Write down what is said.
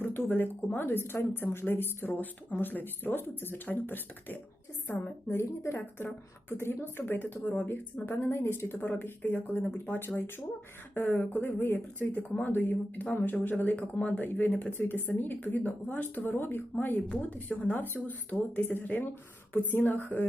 Круту велику команду, і, звичайно, це можливість росту. А можливість росту — це, звичайно, перспектива. Саме на рівні директора потрібно зробити товарообіг. Це, напевне, найнижчий товарообіг, який я коли-небудь бачила і чула. Коли ви працюєте командою, і під вами вже велика команда, і ви не працюєте самі, відповідно, ваш товарообіг має бути всього-навсього 100 тисяч гривень по цінах.